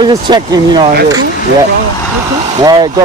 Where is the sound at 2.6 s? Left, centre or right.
Centre.